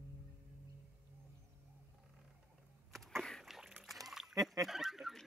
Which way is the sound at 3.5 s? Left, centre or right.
Centre.